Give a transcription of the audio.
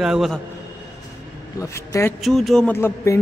लगाया हुआ था, मतलब स्टैचू जो मतलब।